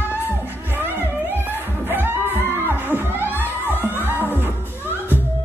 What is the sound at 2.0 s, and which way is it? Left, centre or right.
Music, right.